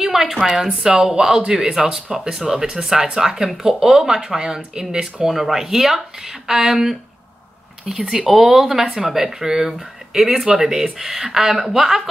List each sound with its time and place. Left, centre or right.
0.0 s a sound: centre
0.4 s speech: centre
0.8 s speech: centre
8.1 s speech: centre